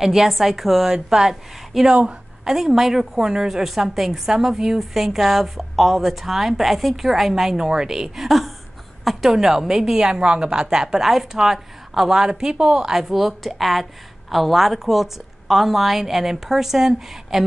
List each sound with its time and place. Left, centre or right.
0.0 s a woman's voice: centre
1.9 s a woman's voice: centre
2.4 s a woman's voice: centre